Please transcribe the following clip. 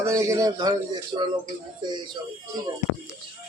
আমাদের এখানে ধরেন যে 94 দিতে এসব। ঠিক আছে, ঠিক আছে।